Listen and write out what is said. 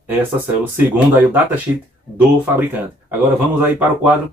essa célula, segundo aí o datasheet do fabricante. Agora vamos aí para o quadro